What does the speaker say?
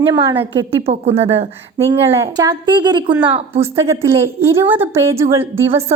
സ്വപ്നമാണ് കെട്ടിപ്പൊക്കുന്നത്. നിങ്ങളെ ശാക്തീകരിക്കുന്ന പുസ്തകത്തിലെ 20 പേജുകൾ ദിവസവും.